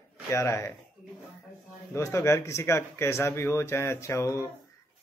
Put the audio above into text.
प्यारा है। दोस्तों घर किसी का कैसा भी हो, चाहे अच्छा हो।